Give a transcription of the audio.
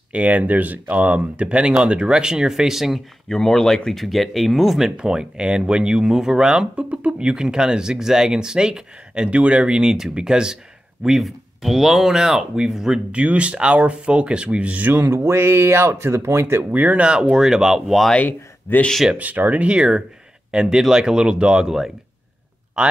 And there's, depending on the direction you're facing, you're more likely to get a movement point. And when you move around, boop, boop, boop, you can kind of zigzag and snake and do whatever you need to, because we've blown out, we've reduced our focus, we've zoomed way out to the point that we're not worried about why this ship started here and did like a little dog leg.